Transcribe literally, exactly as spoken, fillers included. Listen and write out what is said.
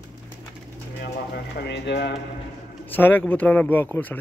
سمع الله لمن حمده. सारे कबूतरां ना बुआ खोल।